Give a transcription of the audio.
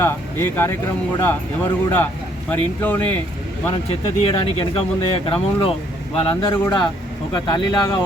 ఏ కార్యక్రమం కూడా ఎవరు కూడా మరి ఇంట్లోనే మనం చెత్త తీయడానికి వెనక ముందే క్రమంలో వాళ్ళందరూ కూడా ఒక తల్లిలాగా.